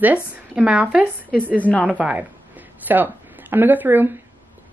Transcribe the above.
This in my office is not a vibe. So I'm gonna go through.